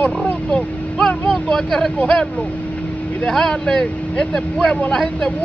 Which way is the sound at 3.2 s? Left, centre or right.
Centre.